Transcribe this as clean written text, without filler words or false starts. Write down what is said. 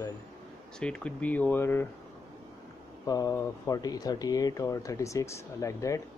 So it could be over 40, 38 or 36, like that.